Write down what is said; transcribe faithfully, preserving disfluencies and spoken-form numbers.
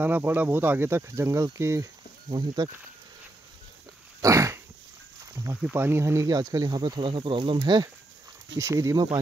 आना पड़ा बहुत आगे तक, जंगल के वहीं तक। बाकी पानी हानि की आजकल यहाँ पे थोड़ा सा प्रॉब्लम है इस एरिया में पानी।